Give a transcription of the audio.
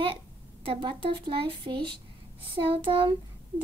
The butterfly fish seldom.